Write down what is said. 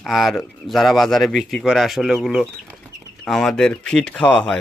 আর যারা বাজারে বিক্রি করে আসলে ওগুলো আমাদের ফিট খাওয়া হয়।